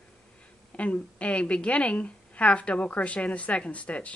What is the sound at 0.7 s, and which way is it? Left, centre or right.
Speech, centre.